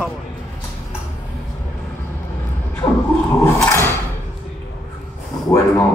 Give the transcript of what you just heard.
No kun en oo.